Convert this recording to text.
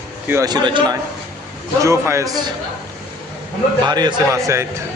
ही अशी रचना आहे. जो फायस भारी असे मासे आहेत.